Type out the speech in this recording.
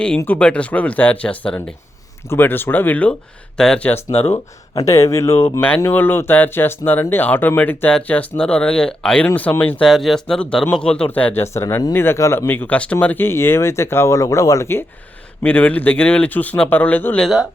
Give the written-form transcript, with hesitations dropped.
Incubators కూడా వీళ్ళు తయారు చేస్తారండి. ఇంక్యుబేటర్స్ కూడా వీళ్ళు తయారు చేస్తున్నారు. అంటే వీళ్ళు మాన్యువల్ తయారు చేస్తున్నారండి, ఆటోమేటిక్ తయారు చేస్తున్నారు, అలాగే ఐరన్ సంబంధించి తయారు చేస్తున్నారు, థర్మోకోల్తో కూడా తయారు చేస్తారండి. అన్ని రకాల మీకు కస్టమర్కి ఏవైతే కావాలో కూడా వాళ్ళకి మీరు వెళ్ళి దగ్గర వెళ్ళి చూసుకున్నా పర్వాలేదు, లేదా.